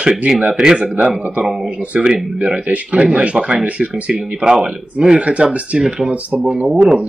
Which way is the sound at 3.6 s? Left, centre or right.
Right.